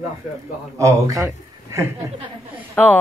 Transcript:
Oh, okay. Oh.